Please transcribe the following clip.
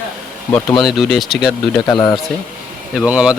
বর্তমানে দুইটা স্টিকার দুইটা কালার আছে এবং আমাদের।